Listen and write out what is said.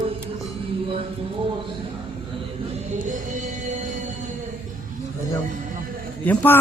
Yan pa.